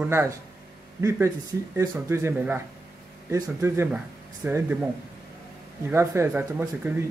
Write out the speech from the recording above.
Clonage. Lui peut être ici et son deuxième est là. Et son deuxième là, c'est un démon. Il va faire exactement ce que lui,